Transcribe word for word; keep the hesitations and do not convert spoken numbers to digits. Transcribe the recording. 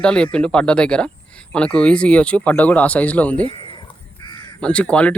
చెప్పిండు పడ్డ దగ్గర మనకు ఈజీగా ఇవ్వచ్చు. పడ్డ కూడా ఆ సైజులో ఉంది, మంచి క్వాలిటీ.